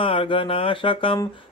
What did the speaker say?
मार्गनाशकं।